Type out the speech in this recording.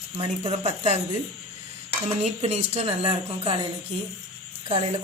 மணி இப்போ தான் 10 ஆகுது. நம்ம நீட் பண்ணி வச்சிட்டா நல்லாயிருக்கும் காலையிலக்கு. காலையில்.